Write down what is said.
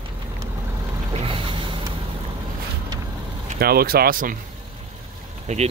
Now it looks awesome. I get